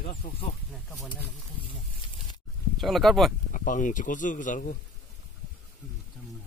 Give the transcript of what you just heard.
Chang la kat boy. Apang chiko zu zar ko.